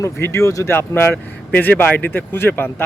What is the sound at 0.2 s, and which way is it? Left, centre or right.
Speech, left.